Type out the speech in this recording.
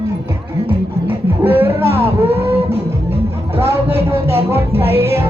ฮูราฮู เราเคยดูแต่คนใส่เอว